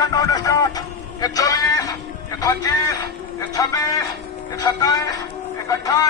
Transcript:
Start. 124, 125, 126, 127, 128।